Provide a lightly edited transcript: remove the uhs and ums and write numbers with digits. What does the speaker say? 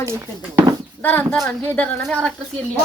দাঁড়ান দাঁড়ান গিয়ে দাঁড়ান, আমি আর একটা চেয়ার নিয়ে।